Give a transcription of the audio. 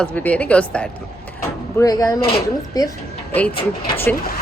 Bir yeri gösterdim. Buraya gelme amacımız bir eğitim için.